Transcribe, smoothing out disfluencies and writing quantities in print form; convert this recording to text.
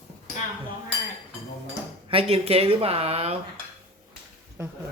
อ่ะร้องไห้ ให้กินเค้กหรือเปล่า